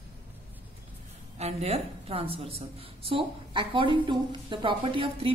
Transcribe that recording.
And their transversal. So according to the property of three